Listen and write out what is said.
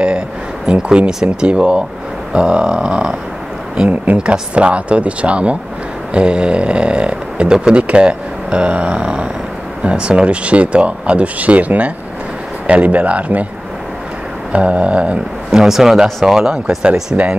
In cui mi sentivo incastrato, diciamo, e dopodiché sono riuscito ad uscirne e a liberarmi. Non sono da solo in questa residenza.